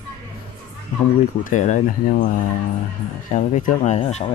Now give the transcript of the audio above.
Không ghi cụ thể ở đây này, nhưng mà theo cái kích thước này là 6.